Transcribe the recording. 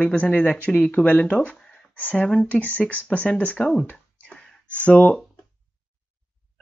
40% is actually equivalent of 76% discount. So